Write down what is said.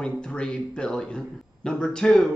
3 billion. Number two,